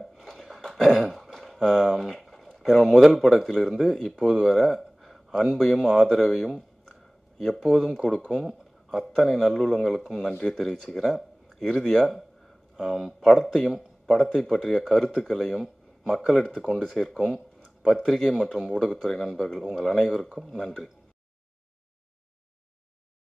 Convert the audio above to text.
என்னோட முதல் படத்திலிருந்து இப்போது வர அன்பையும் ஆதரவையும் எப்போதும் கொடுக்கும் அத்தனை நல்லுள்ளங்களுக்கும் நன்றியை தெரிவிச்சுக்கிறேன். இறுதியாக படத்தையும் படத்தை பற்றிய கருத்துக்களையும் மக்களிடத்து கொண்டு சேர்க்கும் பத்திரிகை மற்றும் ஊடகத்துறை நண்பர்கள் உங்கள் அனைவருக்கும் நன்றி.